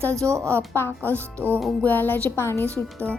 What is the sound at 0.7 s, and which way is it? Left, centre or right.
A woman's voice, left.